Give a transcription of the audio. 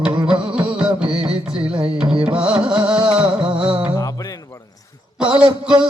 வல்லமே சிலைவா. அப்படின்னு பாடுங்க. மலர்கொள்.